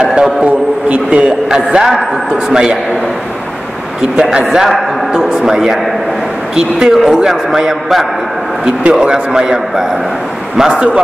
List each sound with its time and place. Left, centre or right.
0.0 s a man's voice: right
4.2 s a man's voice: right
4.5 s a man's voice: centre
6.9 s a man's voice: centre
8.8 s a man's voice: centre